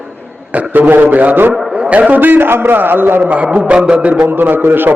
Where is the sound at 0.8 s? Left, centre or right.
Right.